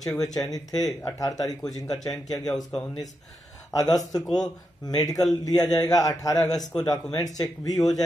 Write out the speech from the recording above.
हुए चयनित थे, 18 तारीख को जिनका चयन किया गया उसका 19 अगस्त को मेडिकल लिया जाएगा, 18 अगस्त को डॉक्यूमेंट्स चेक भी हो जाएगा।